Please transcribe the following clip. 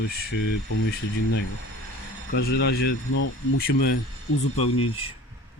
Coś pomyśleć innego. W każdym razie no, musimy uzupełnić.